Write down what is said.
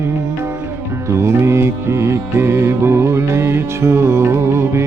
তুমি কি কেবলই ছবি?